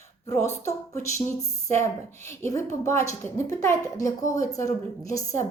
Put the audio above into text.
Просто почніть з себе. І ви побачите, не питайте, для кого я це роблю, для себе.